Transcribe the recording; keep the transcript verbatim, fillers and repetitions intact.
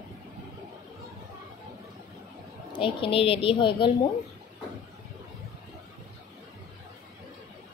এইখিনি ৰেডি হৈ গ'ল মোৰ।